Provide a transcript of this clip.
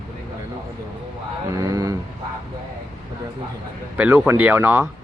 เหลือลูกคนเดียว อืม คนเดียวที่เห็น เป็นลูกคนเดียวเนาะ